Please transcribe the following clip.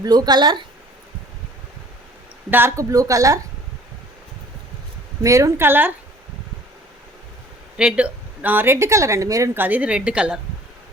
Blue colour, dark blue colour, maroon colour, red colour అండి, maroon కాదు ఇది red colour.